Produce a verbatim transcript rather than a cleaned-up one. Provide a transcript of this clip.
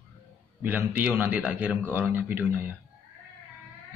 Bilang Tio nanti tak kirim ke orangnya videonya ya.